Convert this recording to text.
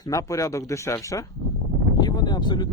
На порядок дешевше. І вони абсолютно.